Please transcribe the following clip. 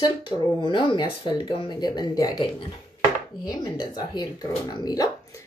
ጥሩ ነው፣ የሚያስፈልገው ምግብ እንዲያገኝ ነው። ይሄም እንደዛ hair grow ነው የሚለው።